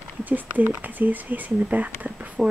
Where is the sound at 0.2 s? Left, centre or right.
Right.